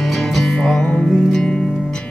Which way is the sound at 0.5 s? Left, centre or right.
Centre.